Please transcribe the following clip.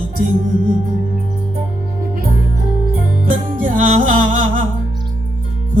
จริง สัญญา